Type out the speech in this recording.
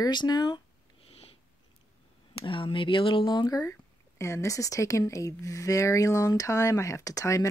Now, maybe a little longer, and this has taken a very long time. I have to time it.